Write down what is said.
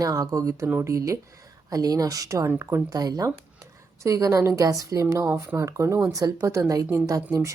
ಆಗೋಗಿತ್ತು ನೋಡಿ ಇಲ್ಲಿ, ಅಲ್ಲೇನು ಅಷ್ಟು ಅಂಟ್ಕೊಳ್ತಾ ಇಲ್ಲ. ಸೊ ಈಗ ನಾನು ಗ್ಯಾಸ್ ಫ್ಲೇಮ್ನ ಆಫ್ ಮಾಡಿಕೊಂಡು ಒಂದು ಸ್ವಲ್ಪ ಹೊತ್ತು, ಒಂದು 5ರಿಂದ 10 ನಿಮಿಷ.